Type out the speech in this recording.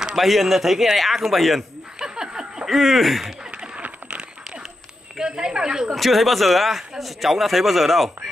Bà Hiền thấy cái này ác không bà Hiền? Ừ. Chưa thấy bao giờ. Chưa thấy bao giờ á? Cháu đã thấy bao giờ đâu.